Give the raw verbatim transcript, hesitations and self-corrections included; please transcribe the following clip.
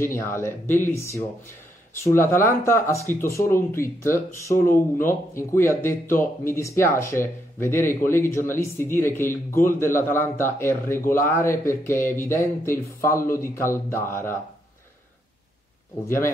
Geniale, bellissimo. Sull'Atalanta ha scritto solo un tweet, solo uno, in cui ha detto: mi dispiace vedere i colleghi giornalisti dire che il gol dell'Atalanta è regolare perché è evidente il fallo di Caldara. Ovviamente.